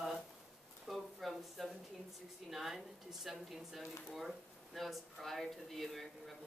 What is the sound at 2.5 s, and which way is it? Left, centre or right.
A woman's voice, centre.